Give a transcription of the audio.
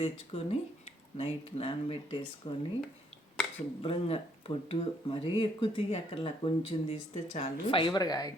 తెచ్చుకొని నైట్ నానబెట్టేసుకొని శుభ్రంగా పొట్టు మరీ ఎక్కువ తీయక్కర్లా, కొంచెం తీస్తే చాలు. ఫైబర్గా.